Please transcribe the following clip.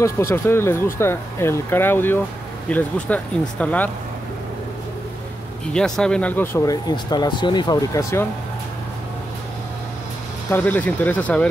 Pues a ustedes les gusta el car audio y les gusta instalar y ya saben algo sobre instalación y fabricación, tal vez les interesa saber.